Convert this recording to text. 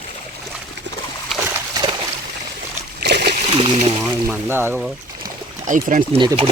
ఈ మంద ఆగవు. అయి ఫ్రెండ్స్, నేనైతే ఇప్పుడు.